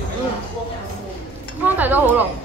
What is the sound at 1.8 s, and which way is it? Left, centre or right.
Speech, centre.